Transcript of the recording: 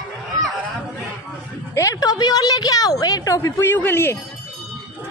एक टोपी और लेके आओ, एक टोपी पुयू के लिए।